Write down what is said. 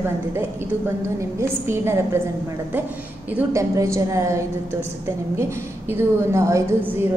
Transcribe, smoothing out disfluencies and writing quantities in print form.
ಬಂದಿದೆ. ಇದು ಬಂದು ನಿಮಗೆ ಸ್ಪೀಡ್ನ ರೆಪ್ರೆಸೆಂಟ್ ಮಾಡುತ್ತೆ. ಇದು ಟೆಂಪ್ರೇಚರ್ನ ಇದು ತೋರಿಸುತ್ತೆ ನಿಮಗೆ. ಇದು 0.